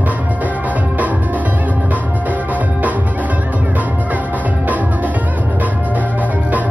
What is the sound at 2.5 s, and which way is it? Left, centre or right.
Music, right.